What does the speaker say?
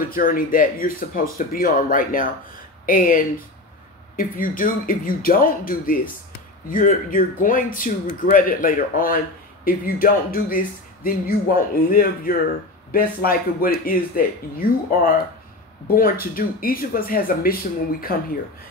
The journey that you're supposed to be on right now. And if you don't do this, you're going to regret it later on. If you don't do this, then you won't live your best life and what it is that you are born to do. Each of us has a mission when we come here.